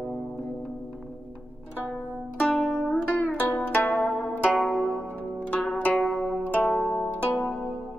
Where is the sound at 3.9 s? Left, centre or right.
Centre.